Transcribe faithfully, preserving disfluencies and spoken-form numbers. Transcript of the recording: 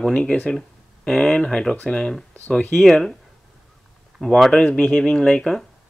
Carbonic acid and hydroxyl ion. So here water is behaving like a